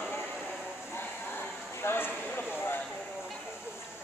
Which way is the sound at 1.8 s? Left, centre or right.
Left.